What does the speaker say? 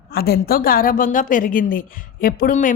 అదెంతో గారాబంగా పెరిగింది. ఎప్పుడు మేము.